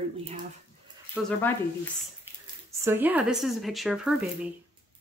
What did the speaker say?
Currently have. Those are my babies. So yeah, this is a picture of her baby.